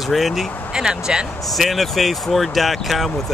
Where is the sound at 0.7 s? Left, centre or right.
Centre.